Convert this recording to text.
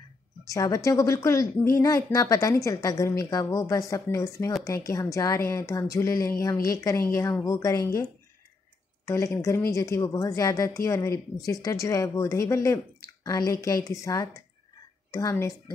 अच्छा, बच्चों को बिल्कुल भी ना इतना पता नहीं चलता गर्मी का, वो बस अपने उसमें होते हैं कि हम जा रहे हैं तो हम झूले लेंगे, हम ये करेंगे, हम वो करेंगे। तो लेकिन गर्मी जो थी वो बहुत ज़्यादा थी। और मेरी सिस्टर जो है वो दही बल्ले लेके आई थी साथ, तो हमने।